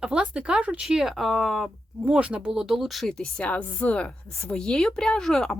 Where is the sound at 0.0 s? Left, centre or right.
Centre.